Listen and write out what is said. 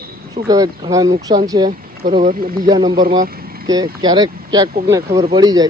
શું કહેવાય, ઘણા નુકસાન છે, બરોબર. ને બીજા નંબરમાં કે ક્યારેક ક્યાંક કોકને ખબર પડી જાય.